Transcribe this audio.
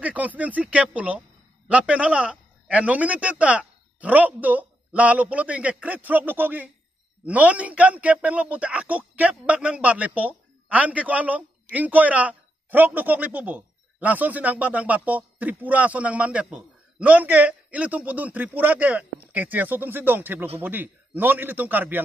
Ke constituency kep pulo, lapen hala nominated ta throk do, lalo pulote anke 16 dokokji. Non ningkan kep pen lo pute ako kep bak nangbat lepo, anke ko-an lo, 26 dokok lepo bo. Lasonsi nangbat nangbatpo, Tripura ason nangmandetpo. Non ke ilitum pudun Tripura ke keche aso atumsi dongthiplo pu bodi. Non ilitum Karbi